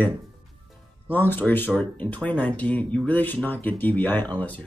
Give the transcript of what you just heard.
Long story short, in 2019, you really should not get DBI unless you